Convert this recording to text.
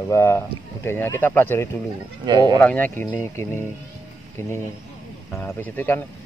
Jawa, budayanya kita pelajari dulu. Oh, orangnya gini, gini, gini. Nah, habis itu kan.